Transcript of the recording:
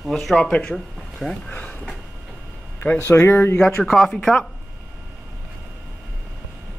Let's draw a picture. Okay. Okay, so here you got your coffee cup.